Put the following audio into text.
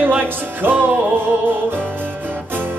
Likes the cold.